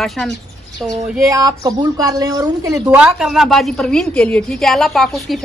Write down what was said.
Ration, तो ये आप कबूल कर लें और उनके लिए दुआ करना बाजी परवीन के लिए, ठीक है। अल्लाह पाक उसकी।